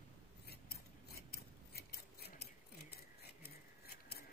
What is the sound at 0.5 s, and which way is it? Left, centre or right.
Scissors, left.